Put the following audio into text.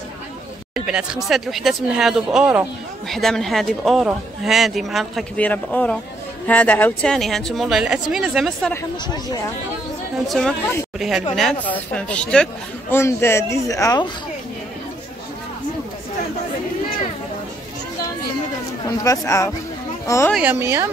البنات خمسة د الوحدات من هادو باورو، وحده من هادي باورو، هادي معلقه كبيرة باورو، هذا عاوتاني. هانتوما والله الاثمنه زعما الصراحة مشجعه. هانتوما ليها البنات 5 Stück und diese auch und was auch. Oh, yummy yummy.